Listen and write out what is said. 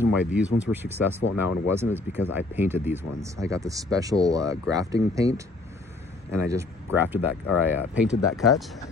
Why these ones were successful and that one wasn't is because I painted these ones. I got this special grafting paint, and I just grafted that, or I painted that cut.